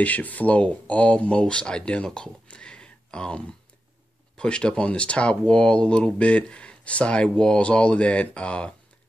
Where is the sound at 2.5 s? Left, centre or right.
Centre.